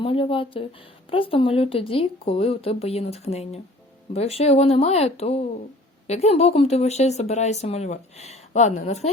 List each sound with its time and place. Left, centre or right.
0.0 s speech: left